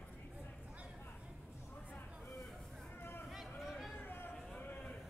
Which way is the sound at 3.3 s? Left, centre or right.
Centre.